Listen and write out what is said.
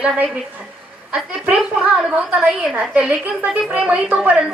नाही भेटणार. आज ते प्रेम पुन्हा अनुभवता नाही येणार. त्या लेकींसाठी प्रेमही तोपर्यंत.